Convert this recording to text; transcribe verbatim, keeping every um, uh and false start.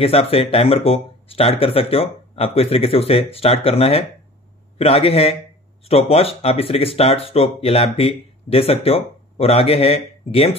हिसाब से टाइमर को स्टार्ट कर सकते हो। आपको इस तरीके से उसे स्टार्ट करना है। फिर आगे है स्टॉप वॉच, आप इस तरीके से स्टार्ट स्टॉप ये लैप भी दे सकते हो। और आगे है गेम्स।